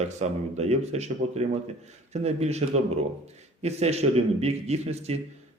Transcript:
Так само віддає все, щоб отримати, це найбільше добро. І це ще один бік дійсності.